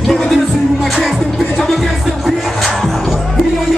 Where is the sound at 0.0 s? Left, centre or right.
Centre.